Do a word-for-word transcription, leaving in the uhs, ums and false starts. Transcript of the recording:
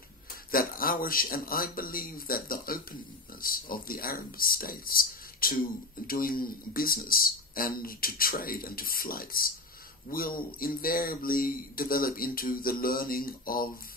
That our, and I believe that the openness of the Arab states to doing business and to trade and to flights will invariably develop into the learning of.